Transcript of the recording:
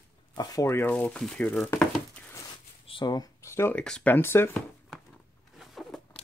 A 4-year-old computer. So still expensive.